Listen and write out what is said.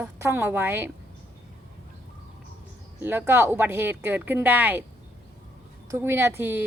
ท่องเอาไว้ แล้วก็อุบัติเหตุเกิดขึ้นได้ ทุกวินาที